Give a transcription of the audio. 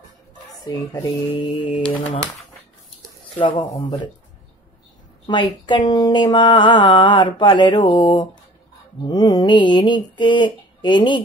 ശ്രീഹരേ നമഃ. ശ്ലോകം 9. മൈക്കണ്ണിമാർ പലരോ ഉണ്ണി എനിക്ക്.